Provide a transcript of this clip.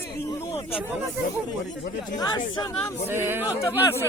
Нащо нам спільнота ваша?